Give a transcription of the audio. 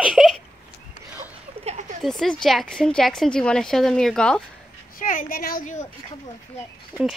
This is Jackson. Jackson, do you want to show them your golf? Sure, and then I'll do a couple of flips. Okay.